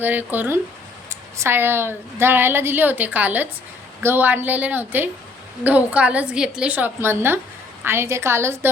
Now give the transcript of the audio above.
वगैरे करून दळायला दिले होते कालच. गहू आणलेले नव्हते, गहू कालच घेतले शॉपमधनं आणि ते कालच.